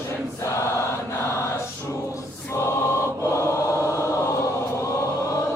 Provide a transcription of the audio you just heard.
За нашу свободу.